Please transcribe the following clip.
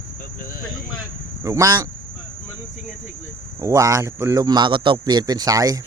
เป็นลูกหมาก ลูกมัง เหมือนซิงเนเทคเลย ว่าเป็นลูกหมาก็ต้องเปลี่ยนเป็นสาย